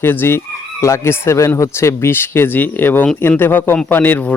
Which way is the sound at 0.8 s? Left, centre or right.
Left.